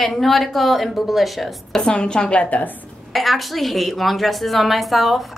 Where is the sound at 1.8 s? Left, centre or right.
Centre.